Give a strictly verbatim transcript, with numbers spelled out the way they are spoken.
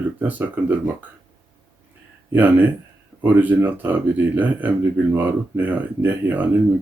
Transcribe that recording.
Kötülükten sakındırmak. Yani orijinal tabiriyle emri bil maruf nehy anil.